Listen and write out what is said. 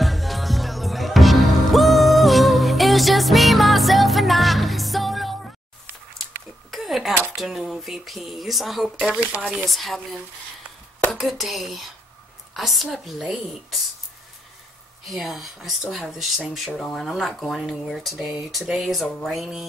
Woo, it's just me, myself, and I. Solo. Good afternoon, VPs. I hope everybody is having a good day. I slept late. Yeah, I still have the same shirt on. I'm not going anywhere today. Today is a rainy